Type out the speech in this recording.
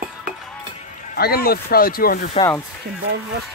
I can lift probably 200 pounds. Can both of us?